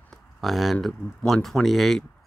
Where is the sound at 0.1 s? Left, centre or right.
Centre.